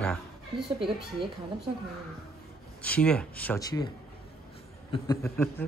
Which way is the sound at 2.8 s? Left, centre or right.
Centre.